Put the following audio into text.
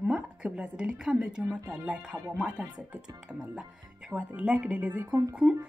ድማ ክብላ ዝደሊ ካብ መጀመርታ ላይክ ሃብዋ፣ ማእታን ሰብ ክጥቀመላ። ኣሕዋተይ ላይክ ደልየ ዘይኮንኩ።